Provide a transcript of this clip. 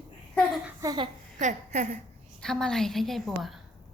ทำอะไรคะยายบัว?